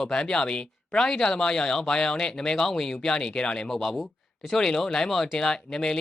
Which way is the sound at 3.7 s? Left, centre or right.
Centre.